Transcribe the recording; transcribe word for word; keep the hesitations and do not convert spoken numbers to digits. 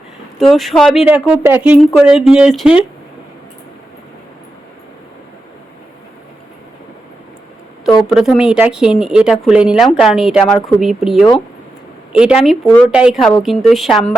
তো সবই দেখো প্যাকিং করে দিয়েছে। তো প্রথমে এটা খেয়ে এটা খুলে নিলাম, কারণ এটা আমার খুবই প্রিয়। এটা আমি পুরোটাই খাবো, কিন্তু সাম্বার।